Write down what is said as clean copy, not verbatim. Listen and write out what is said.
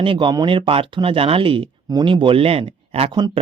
গমনের প্রার্থনা জানালে মুনি বললেন, এখন।